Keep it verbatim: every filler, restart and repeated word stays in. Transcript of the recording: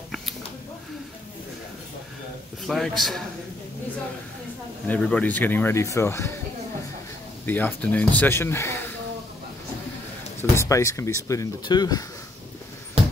The flags, and everybody's getting ready for the afternoon session. So the space can be split into two.